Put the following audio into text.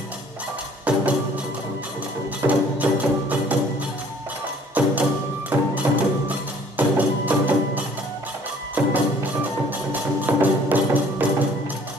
(no speech)